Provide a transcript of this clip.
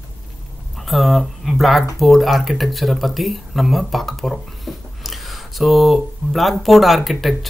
Black board ஆர்கிடெக்சரை பற்றி நம்ம பார்க்க போகிறோம். So black board architecture.